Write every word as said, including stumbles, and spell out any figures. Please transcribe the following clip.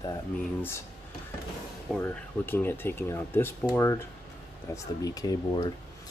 That means we're looking at taking out this board. That's the B K board.